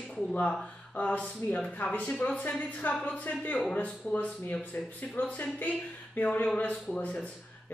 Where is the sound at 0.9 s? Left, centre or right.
Left.